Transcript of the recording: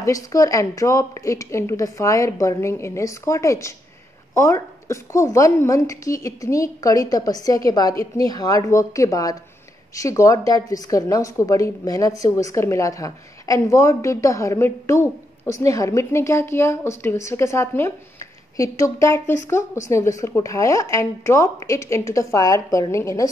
Whisker and dropped it into the fire burning in his cottage. और उसको 1 month की इतनी कड़ी तपस्या के बाद, इतनी हार्ड वर्क के बाद, she got that whisker ना, उसको बड़ी मेहनत से विस्कर मिला था। And what did the hermit do? उसने हर्मिट ने क्या किया उस विस्कर के साथ में? He took that whisker, उसने विस्कर को उठाया, and dropped it into the fire burning in his